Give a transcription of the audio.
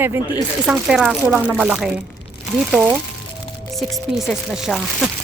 70 is isang peraso lang na malaki. Dito, 6 pieces na siya.